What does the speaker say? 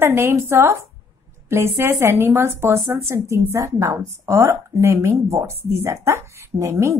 The names of places, animals, persons and things are nouns or naming words. These are the naming.